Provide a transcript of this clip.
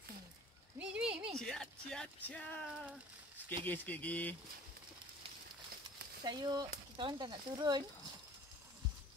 Mi, Mi, Mi. Cia, cia, cia. Sikit lagi, sikit lagi. Saya, kita orang tak nak turun.